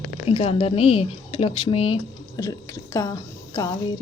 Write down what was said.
ఇంకా అందరినీ లక్ష్మి, కావేరి.